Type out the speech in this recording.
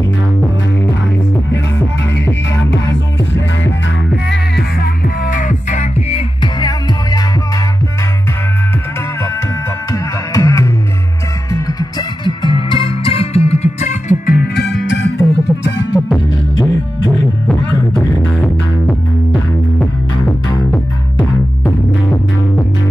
Eu só queria mais um cheiro dessa moça que me amou e agora.